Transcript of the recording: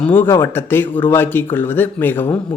சமூக வட்டத்தை உருவாக்கி கொள்வது மிகவும்.